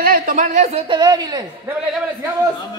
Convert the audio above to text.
Tomar de eso, este débiles. Débiles, débiles, sigamos.